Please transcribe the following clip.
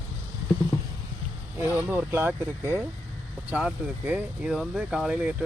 இது வந்து ஒரு கிளாக் இருக்குது, ஒரு சார்ட் இருக்குது. இது வந்து காலையில் 8.